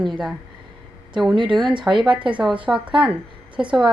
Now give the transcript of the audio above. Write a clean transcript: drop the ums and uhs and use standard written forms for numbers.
이제 오늘은 저희 밭에서 수확한 채소와